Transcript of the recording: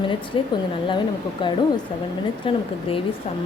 மினிட்ஸ்லேயே கொஞ்சம் நல்லாவே நமக்கு குக் ஆகிடும். ஒரு 7 மினிட்ஸில் நமக்கு கிரேவி செம்ம.